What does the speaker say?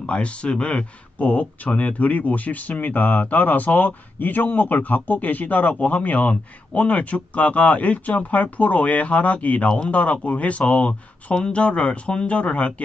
말씀을 꼭 전해드리고 싶습니다. 따라서 이 종목을 갖고 계시다라고 하면 오늘 주가가 1.8%의 하락이 나온다라고 해서 손절을 할 게